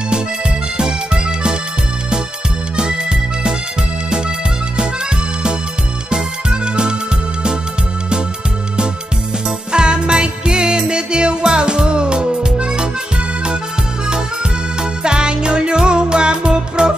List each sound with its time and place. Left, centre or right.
0.7 s music: right
2.7 s music: right
6.0 s music: right
9.7 s music: right
14.8 s music: right